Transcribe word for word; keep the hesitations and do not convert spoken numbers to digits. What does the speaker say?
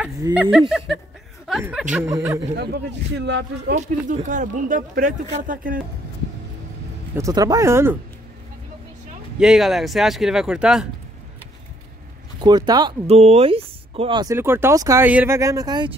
Vixe. A boca de tilápia. Olha o filho do cara, bunda preta, o cara tá querendo. Eu tô trabalhando. E aí, galera, você acha que ele vai cortar? Cortar dois. Ó, se ele cortar os caras aí, ele vai ganhar minha carretinha.